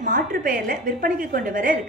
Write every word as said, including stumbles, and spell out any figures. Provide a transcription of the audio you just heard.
மாற்று பெயர்ல விற்பனைக்கு கொண்டு வர இருக்கு.